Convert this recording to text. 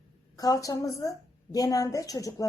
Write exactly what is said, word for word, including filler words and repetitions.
Kalçamızı genelde çocuklar